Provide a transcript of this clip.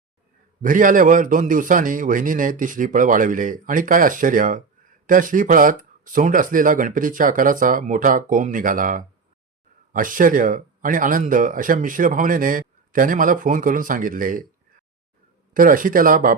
घरी आल्यावर 2 दिवसांनी वहिनीने ती श्रीफळ वाढविले आणि काय आश्चर्य, त्या श्रीफळात सोंड असलेला गणपतीच्या आकाराचा मोठा कोंब निघाला. आश्चर्य आणि आनंद अशा मिश्र भावनेने त्याने मला फोन करून सांगितले. तर अशी त्याला बाबा.